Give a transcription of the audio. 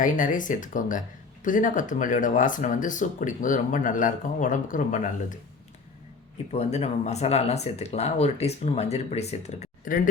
கை நிறைய சேர்த்துக்கோங்க. புதினா கொத்தமல்லியோட வாசனை வந்து சூப் குடிக்கும்போது ரொம்ப நல்லாயிருக்கும், உடம்புக்கு ரொம்ப நல்லது. இப்போ வந்து நம்ம மசாலாலாம் சேர்த்துக்கலாம். 1 டீஸ்பூன் மஞ்சள் பொடி சேர்த்துருக்கேன். 2